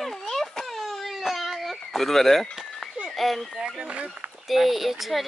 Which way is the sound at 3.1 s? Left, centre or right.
Centre.